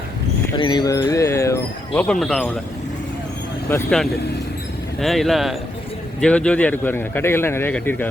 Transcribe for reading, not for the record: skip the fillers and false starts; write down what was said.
சரி, நீங்கள் இது ஓப்பன் பண்ணுறாங்க அவங்கள. பஸ் ஸ்டாண்டு எல்லாம் ஜெகஜோதியாக இருக்கு பாருங்க. கடைகள்லாம் நிறையா கட்டியிருக்காங்க.